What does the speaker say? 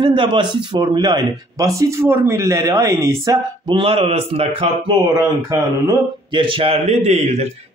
De basit formülü aynı. Basit formülleri aynıysa bunlar arasında katlı oran kanunu geçerli değildir.